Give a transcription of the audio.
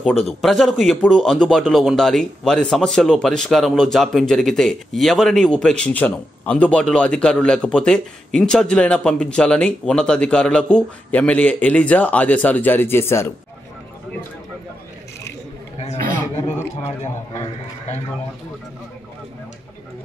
కూడదు. ప్రజలకు ఎప్పుడూ అందుబాటులో ఉండాలి. వారి సమస్యల్లో పరిష్కారంలో జాప్యం జరిగితే ఎవరినీ ఉపేక్షించను. అందుబాటులో అధికారులు లేకపోతే ఇన్ఛార్జీలైనా పంపించాలని ఉన్నతాధికారులకు ఎమ్మెల్యే ఎలిజా ఆదేశాలు జారీ చేశారు.